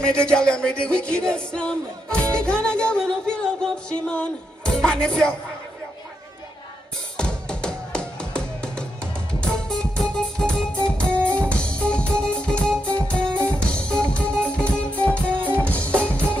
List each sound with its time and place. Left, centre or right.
0.0 s music: centre
7.2 s music: centre